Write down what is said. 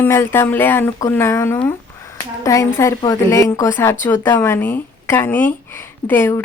వెళ్తాంలే అనుకున్నాను, టైం సరిపోదులే ఇంకోసారి చూద్దామని. కానీ దేవుడు.